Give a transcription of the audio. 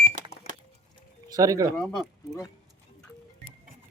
Sir ఇక్కడ. రామా, నువ్వు రా.